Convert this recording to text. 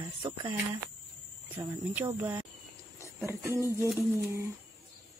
Suka. Selamat mencoba. Seperti ini jadinya.